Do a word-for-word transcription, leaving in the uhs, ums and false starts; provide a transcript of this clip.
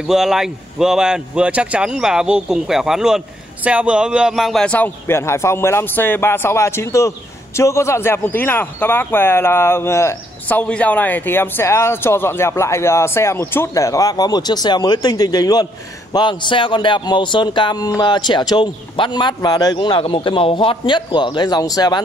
Vừa lành, vừa bền, vừa chắc chắn và vô cùng khỏe khoắn luôn. Xe vừa, vừa mang về xong, biển Hải Phòng mười lăm C ba sáu ba chín tư. Chưa có dọn dẹp một tí nào. Các bác về là sau video này thì em sẽ cho dọn dẹp lại xe một chút để các bác có một chiếc xe mới tinh tình tình luôn. Vâng, xe còn đẹp, màu sơn cam trẻ trung, bắt mắt, và đây cũng là một cái màu hot nhất của cái dòng xe bán.